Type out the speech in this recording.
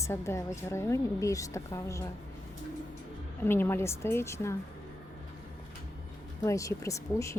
59 гривень, більш така вже мінімалістична, плечі приспущені.